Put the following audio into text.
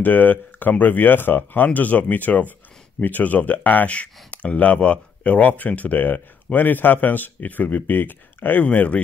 The Cumbre Vieja, hundreds of meters of the ash and lava erupt into the air. When it happens, it will be big. It may reach.